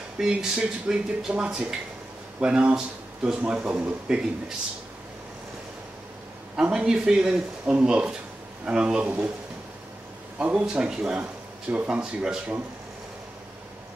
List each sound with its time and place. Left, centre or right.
0.2 s speech: centre
6.7 s a man's voice: centre
10.4 s speech: centre